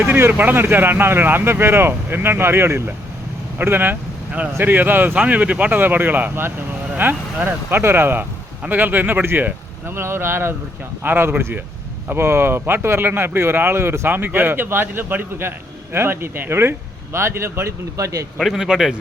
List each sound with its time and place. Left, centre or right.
0.3 s a man's voice: right
18.3 s speech: centre